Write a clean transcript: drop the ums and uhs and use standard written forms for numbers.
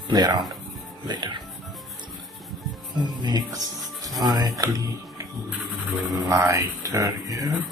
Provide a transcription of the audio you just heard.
Play around later. Make slightly lighter here.